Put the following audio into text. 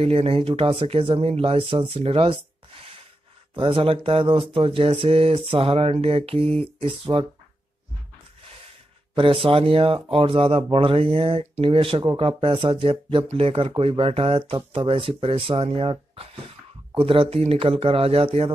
लिए नहीं जुटा सके ज़मीन, लाइसेंस निरस्त। तो ऐसा लगता है दोस्तों जैसे सहारा इंडिया की इस वक्त परेशानियां और ज़्यादा बढ़ रही हैं। निवेशकों का पैसा जब जब लेकर कोई बैठा है तब तब ऐसी परेशानियां कुदरती निकल कर आ जाती हैं।